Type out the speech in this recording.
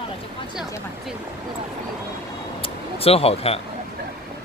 真好看。